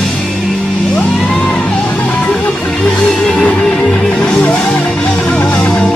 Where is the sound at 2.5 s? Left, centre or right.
Centre; by 5.4 s left.